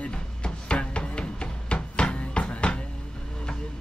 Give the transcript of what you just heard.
Fried, fried, fried.